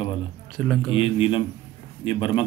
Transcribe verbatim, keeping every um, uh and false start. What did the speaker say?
वाला। श्रीलंका। ये नीलम, ये बर्मा।